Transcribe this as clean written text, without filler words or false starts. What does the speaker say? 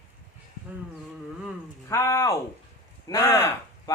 ข้าวหน้า